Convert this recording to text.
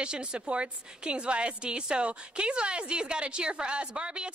Supports Kingsville ISD, so Kingsville ISD's got to cheer for us. Barbie, it's